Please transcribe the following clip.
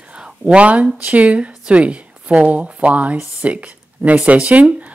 1, 2, 3, 4, 5, 6. Next section.